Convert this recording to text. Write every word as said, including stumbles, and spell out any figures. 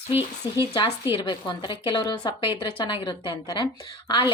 ಸ್ವೀ ಸಿಹಿ ಜಾಸ್ತಿ ಇರಬೇಕು ಅಂತಾರೆ, ಕೆಲವರು ಸಪ್ಪೆ ಇದ್ದರೆ ಚೆನ್ನಾಗಿರುತ್ತೆ ಅಂತಾರೆ. ಆ.